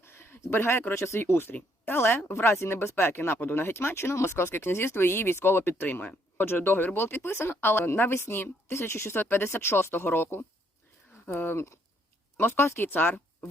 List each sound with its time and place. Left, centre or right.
0.0 s speech: left
1.2 s speech: left
12.9 s speech: left